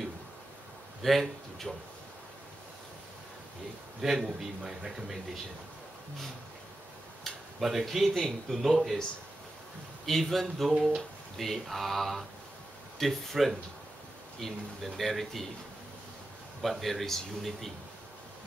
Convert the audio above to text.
Then to join. Okay? That will be my recommendation. But the key thing to note is, even though they are different in the narrative, but there is unity.